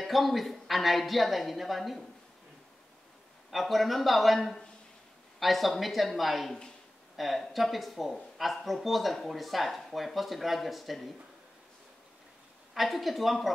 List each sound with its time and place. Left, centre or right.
0.0 s speech: centre
3.4 s speech: centre
12.7 s speech: centre